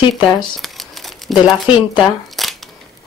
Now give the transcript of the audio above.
De la cinta.